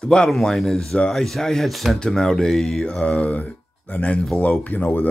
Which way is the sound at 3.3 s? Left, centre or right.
Left.